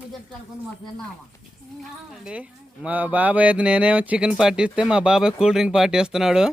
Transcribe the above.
మా బాబాయ్ అయితే నేనేమో చికెన్ పార్టీ ఇస్తే మా బాబాయ్ cool drink party ఇస్తున్నాడు.